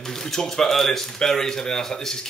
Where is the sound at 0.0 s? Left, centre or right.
Centre.